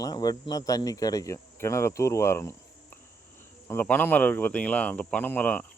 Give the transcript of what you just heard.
வெட்டினா தண்ணி கிடைக்கும். கிணற தூர் வாரணும். அந்த பனைமரம் இருக்குது பார்த்தீங்களா? அந்த பனைமரம்.